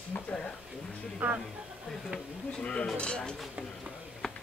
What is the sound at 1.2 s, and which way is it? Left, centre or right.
Speech, right.